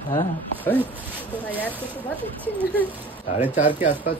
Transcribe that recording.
हाँ। 2000 के तो बहुत अच्छे हैं। 4.5 के आसपास।